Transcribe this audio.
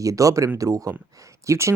Її добрим другом. Дівчинка.